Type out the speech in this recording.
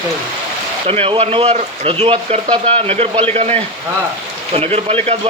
તમે અવારનવાર રજૂઆત કરતા હતા નગરપાલિકાને? હા. તો નગરપાલિકા દ્વારા.